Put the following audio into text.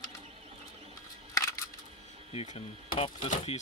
You can pop this piece.